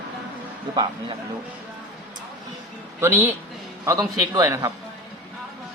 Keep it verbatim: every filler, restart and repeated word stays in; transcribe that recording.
หรือเปล่าไม่อยากรู้ ตัวนี้เราต้องเช็คด้วยนะครับ